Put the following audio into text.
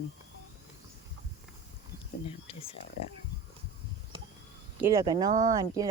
กินน้ำแต่เช้าแล้ว กินแล้วก็นอน กิน